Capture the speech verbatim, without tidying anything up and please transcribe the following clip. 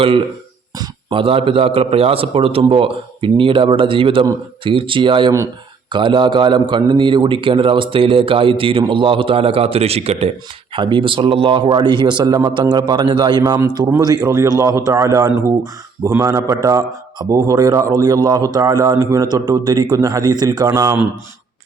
മാതാപിതാക്കൾ പ്രയാസപ്പെടുത്തുമ്പോൾ പിന്നീട് അവരുടെ ജീവിതം തീർച്ചയായും കാലാകാലം കണ്ണുനീര് കുടിക്കേണ്ട ഒരവസ്ഥയിലേക്കായി തീരും. അള്ളാഹു താല കാത്തുരക്ഷിക്കട്ടെ. ഹബീബ് സല്ലല്ലാഹു അലൈഹി വസല്ലമ തങ്ങൾ പറഞ്ഞതായി ഇമാം തുർമുദി റളിയല്ലാഹു തആല അൻഹു ബഹുമാനപ്പെട്ട അബൂ ഹുറൈറ റളിയല്ലാഹു തആല അൻഹുവിനെ തൊട്ട് ഉദ്ധരിക്കുന്ന ഹദീസിൽ കാണാം.